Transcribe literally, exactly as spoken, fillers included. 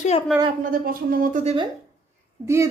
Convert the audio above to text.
আপনারা আপনাদের পছন্দ মতো দেবেন। দিয়ে।